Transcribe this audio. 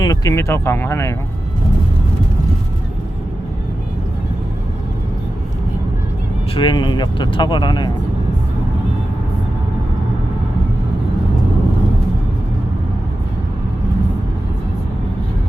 느낌이 더 강하네요. 주행 능력도 탁월하네요.